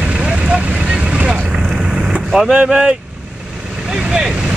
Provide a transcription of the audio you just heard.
Where the fuck did Lucy go? I'm here, mate. Lucy!